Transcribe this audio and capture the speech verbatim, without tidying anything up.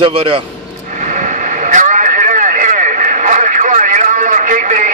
Over there. Yeah, roger that. Hey, Mod Squad, you know how long it takes me to